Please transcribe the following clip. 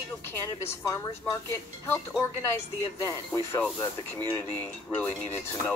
Cannabis Farmers Market helped organize the event. We felt that the community really needed to know.